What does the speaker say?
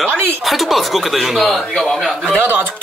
아니 팔뚝보다 두껍겠다 이 정도면. 네가 마음에 안 들어. 내가 너 아직.